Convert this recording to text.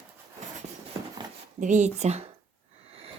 Дивіться.